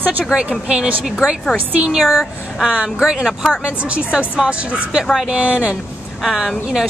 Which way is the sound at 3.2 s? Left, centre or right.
Centre.